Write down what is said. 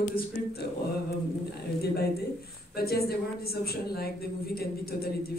The script day by day. But yes, there were this option like the movie can be totally different.